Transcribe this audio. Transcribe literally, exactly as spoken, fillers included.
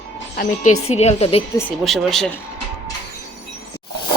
আমি একটু এই সিরিয়ালটা দেখতেছি বসে বসে।